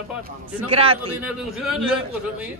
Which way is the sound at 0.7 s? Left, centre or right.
Centre.